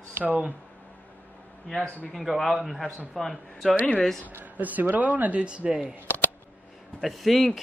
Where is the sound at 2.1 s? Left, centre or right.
Centre.